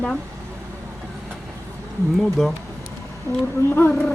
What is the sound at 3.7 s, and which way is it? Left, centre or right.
Speech, left.